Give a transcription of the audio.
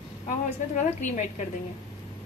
अब हम इसमें थोड़ा सा क्रीम ऐड कर देंगे।